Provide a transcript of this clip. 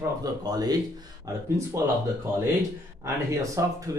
Of the college or principal of the college, and he has served.